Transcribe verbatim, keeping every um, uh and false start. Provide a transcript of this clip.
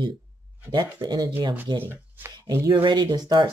That's the energy I'm getting. And you're ready to start.